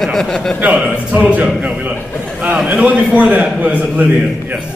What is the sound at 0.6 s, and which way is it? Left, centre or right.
A man's voice, centre.